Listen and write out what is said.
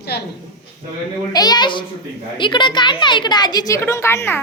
ए यश, इकडं काढ ना, इकडं आजीची इकडून काढ ना.